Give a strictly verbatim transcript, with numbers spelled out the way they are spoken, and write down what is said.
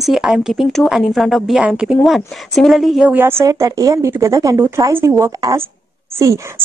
C I am keeping two and in front of B I am keeping one. Similarly, here we are said that A and B together can do thrice the work as C.